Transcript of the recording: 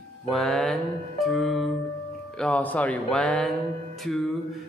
1 2 oh sorry 1 2.